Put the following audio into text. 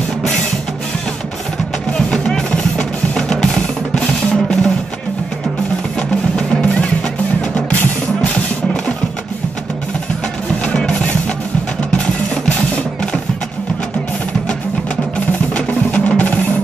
(no speech)